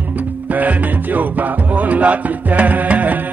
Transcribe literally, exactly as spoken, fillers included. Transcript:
Ẹni tí ò gbà ó ń láti tẹ́.